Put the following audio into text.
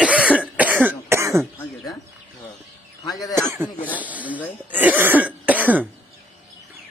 খাঁকে দেয়, খাঁকে দেয়, আসছে নাকি এটা ভাই?